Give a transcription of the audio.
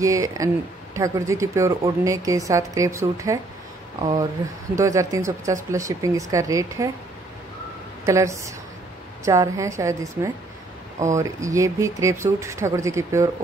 ये ठाकुर जी की प्योर ओढ़ने के साथ क्रेप सूट है और 2350 प्लस शिपिंग इसका रेट है। कलर्स 4 हैं शायद इसमें। और ये भी क्रेप सूट ठाकुर जी की प्योर।